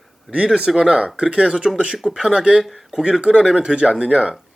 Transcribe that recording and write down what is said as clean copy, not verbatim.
릴을 쓰거나 그렇게 해서 좀 더 쉽고 편하게 고기를 끌어내면 되지 않느냐.